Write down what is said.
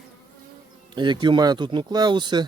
Які у мене тут нуклеуси.